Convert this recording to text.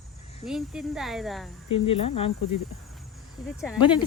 ನೀನ್ ತಿಂದ ಆಯ್ತಾ? ತಿಂದಿಲ್ಲ, ನಾನು ಕುದಿದ್ದು. ಇದು ಚೆನ್ನಾಗಿ. ಬನ್ನಿ.